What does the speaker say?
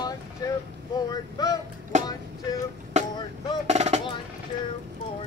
1, 2, forward, move. 1, 2, forward, move. 1, 2, forward.